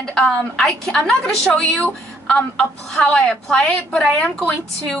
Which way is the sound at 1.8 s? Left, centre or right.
Centre.